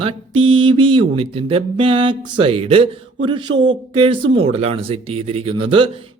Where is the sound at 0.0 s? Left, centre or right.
Right.